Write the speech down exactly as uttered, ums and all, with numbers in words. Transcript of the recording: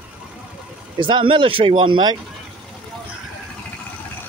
Is that a military one, mate?